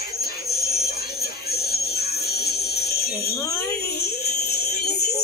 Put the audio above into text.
Good morning.